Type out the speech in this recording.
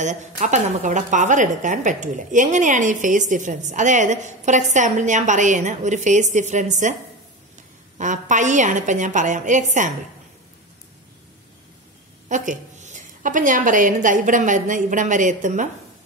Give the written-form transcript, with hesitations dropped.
അപ്പം നമുക്കവിടെ പവർ എടുക്കാൻ പറ്റൂല. എങ്ങനെയാണ് ഈ ഫേസ് ഡിഫറൻസ്? അതായത് ഫോർ എക്സാമ്പിൾ ഞാൻ പറയാണ്, ഒരു phase difference pi ആണ് ഇപ്പം ഞാൻ പറയാം എക്സാമ്പിൾ. ഓക്കെ, അപ്പം ഞാൻ പറയുന്നത് ഇവിടം വരുന്ന ഇവിടം വരെ എത്തുമ്പം.